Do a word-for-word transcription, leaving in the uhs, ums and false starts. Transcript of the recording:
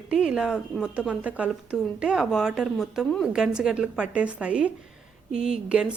ఇలా మొత్తం అంతా కలుపుతూ ఉంటే ఆ వాటర్ మొత్తం గెనసగడ్డలకు పట్టేస్తాయి. ఈ గెనస.